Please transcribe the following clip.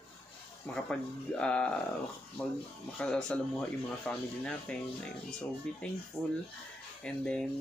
Makasalamuha yung mga family natin. Ayun. So, be thankful. And then,